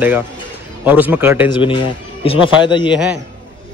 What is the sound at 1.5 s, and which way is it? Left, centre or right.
Speech, centre.